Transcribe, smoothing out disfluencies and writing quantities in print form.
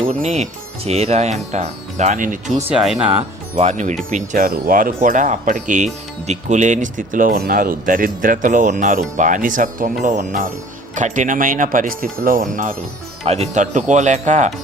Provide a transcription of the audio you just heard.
దేవుణ్ణి చేరాయంట. దానిని చూసి ఆయన వారిని విడిపించారు. వారు కూడా అప్పటికి దిక్కులేని స్థితిలో ఉన్నారు, దరిద్రతలో ఉన్నారు, బానిసత్వంలో ఉన్నారు, కఠినమైన పరిస్థితిలో ఉన్నారు. అది తట్టుకోలేక